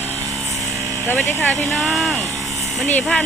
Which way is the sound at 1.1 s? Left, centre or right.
Left.